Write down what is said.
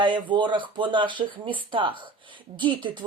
Ворог по наших містах. Діти.